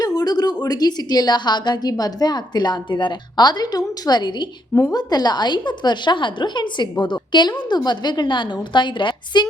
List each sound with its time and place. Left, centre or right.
0.0 s a sound: left
0.6 s a woman's voice: left
4.9 s a woman's voice: left